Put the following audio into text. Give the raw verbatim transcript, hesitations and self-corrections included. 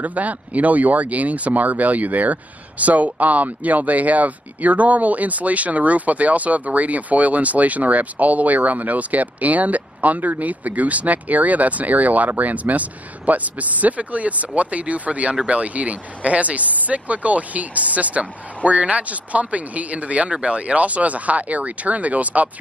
Of that. You know, you are gaining some R value there. So, um, you know, they have your normal insulation in the roof, but they also have the radiant foil insulation that wraps all the way around the nose cap and underneath the gooseneck area. That's an area a lot of brands miss. But specifically, it's what they do for the underbelly heating. It has a cyclical heat system where you're not just pumping heat into the underbelly. It also has a hot air return that goes up through.